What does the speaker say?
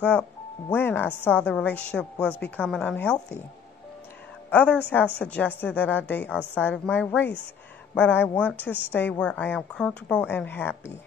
Up when I saw the relationship was becoming unhealthy. Others have suggested that I date outside of my race, but I want to stay where I am comfortable and happy.